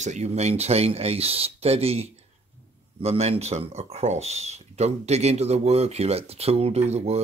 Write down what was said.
That you maintain a steady momentum across. You don't dig into the work, you let the tool do the work.